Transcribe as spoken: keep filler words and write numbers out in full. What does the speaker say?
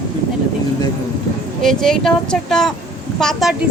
এটা দেখি। দেখেন। এই যে এটা হচ্ছে একটা পাতা।